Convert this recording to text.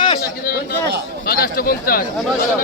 50।